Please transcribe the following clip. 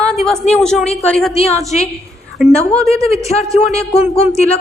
દિવસની ઉજવણી કરી હતી. આજે નવોદિત વિદ્યાર્થીઓને કુમકુમ તિલક.